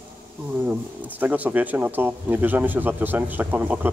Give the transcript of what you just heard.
Z tego co wiecie, no to nie bierzemy się za piosenki, że tak powiem,